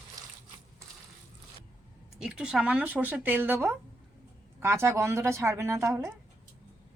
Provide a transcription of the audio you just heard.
একটু সামান্য সর্ষের তেল দেবো, কাঁচা গন্ধটা ছাড়বে না তাহলে।